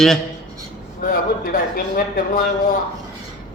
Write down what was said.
เออ มันสิได้เต็มเม็ดเต็มหน่วยบ่